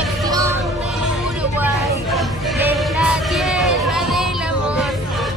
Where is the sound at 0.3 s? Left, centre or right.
Centre.